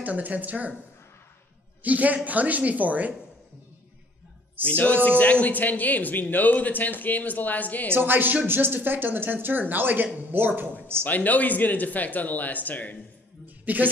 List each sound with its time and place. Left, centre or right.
0.0 s speech: right
1.8 s a woman's voice: right
4.6 s speech: left
7.9 s speech: right
11.1 s speech: left
13.7 s speech: right